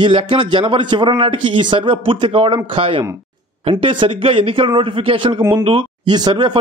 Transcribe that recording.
ఈ లెక్కన జనవరి చివరి నాటికి ఈ సర్వే పూర్తి కావడం ఖాయం. అంటే సరిగ్గా ఎన్నికల నోటిఫికేషన్కు ముందు ఈ సర్వే.